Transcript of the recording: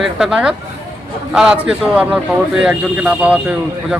1:30 নাগাদ। আর আজকে তো আমরা খবর পেয়ে একজনকে না পাওয়াতে খোঁজা।